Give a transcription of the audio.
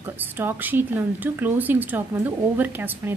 Stock ஷீட்டில் வந்துட்டு closing stock வந்து ஓவர் கேஸ்ட்.